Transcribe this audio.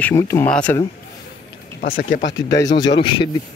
Muito massa, viu? Passa aqui a partir de 10, 11 horas, um cheiro de